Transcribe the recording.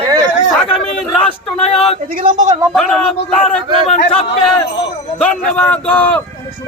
আগামী রাষ্ট্রনায়ক জনাব তারেক রহমান সাহেবকে ধন্যবাদ।